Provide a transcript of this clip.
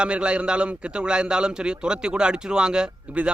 இஸ்லாமியர்களாக இருந்தாலும் கிறிஸ்தவர்களாக இருந்தாலும் சரி துரத்தி கூட அடிச்சிருவாங்க. இப்படிதான்.